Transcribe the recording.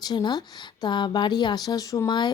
না। তা বাড়ি আসার সময়।